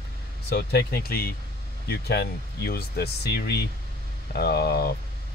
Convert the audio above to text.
So technically you can use the Siri.